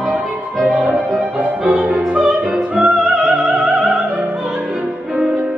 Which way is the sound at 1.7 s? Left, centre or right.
Right.